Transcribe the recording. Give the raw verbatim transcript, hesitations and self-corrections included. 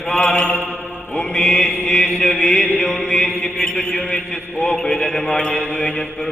Праведь, у місті вітрів, у місті квітучі, у місті спокою, де немає ні злої, ні.